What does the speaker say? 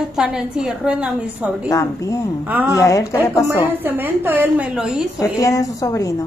Están en silla de ruedas mi sobrino. También. ¿Y a él qué le pasó? Como es el cemento, él me lo hizo. ¿Qué tiene su sobrino?